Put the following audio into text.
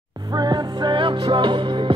Friends say I'm trouble.